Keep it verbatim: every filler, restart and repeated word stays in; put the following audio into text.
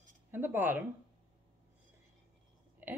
and the bottom.